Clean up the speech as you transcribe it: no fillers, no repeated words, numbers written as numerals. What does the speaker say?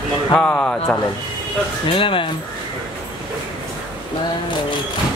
हा, चालेल. मिळेल मॅम.